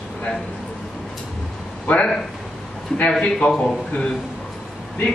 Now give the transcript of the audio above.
นะ เพราะฉะนั้น แนวคิดของผมคือ นี่